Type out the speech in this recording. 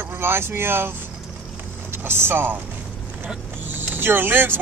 Reminds me of a song. Your lyrics.